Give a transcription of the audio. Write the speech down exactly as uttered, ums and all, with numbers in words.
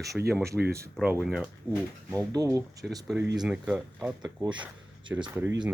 Що є можливість відправлення у Молдову через перевізника, а також через перевізника.